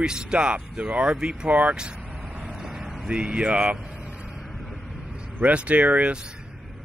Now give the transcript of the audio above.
Stop, the RV parks, the rest areas.